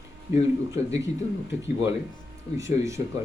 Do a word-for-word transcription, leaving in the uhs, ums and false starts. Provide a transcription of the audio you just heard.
যে ওই লোকটা দেখি তো লোকটা কী বলে, ঈশ্বর ঈশ্বর করে।